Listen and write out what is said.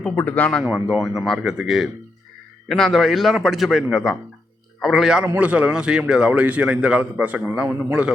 விருப்பப்பட்டு தான் நாங்கள் வந்தோம் இந்த மார்க்கத்துக்கு. ஏன்னா அந்த எல்லாரும் படித்த பையனுங்க தான். அவர்களை யாரும் மூல செலவெல்லாம் செய்ய முடியாது அவ்வளோ ஈஸியெல்லாம். இந்த காலத்து பசங்கள்லாம் வந்து மூல.